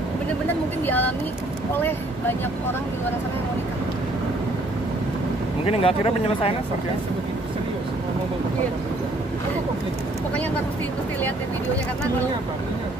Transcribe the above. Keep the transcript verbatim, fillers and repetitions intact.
Benar-benar mungkin dialami oleh banyak orang di luar sana yang mau nikah. Mungkin nggak akhirnya penyelesaiannya seperti apa? Sebegitu serius ngomong Iya. Apa konflik? Pokoknya ntar mesti mesti lihat ya videonya karena kalau Cluenya apa? Cluenya apa?